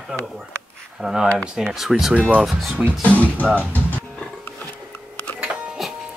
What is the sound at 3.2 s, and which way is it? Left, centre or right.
Speech, left.